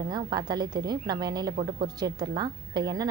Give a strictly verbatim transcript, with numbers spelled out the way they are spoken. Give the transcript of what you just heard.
பார்த்தாலே தெரியும். இப்போ நம்ம எண்ணெயில் போட்டு பொரிச்சு எடுத்துடலாம். இப்போ எண்ணெய்.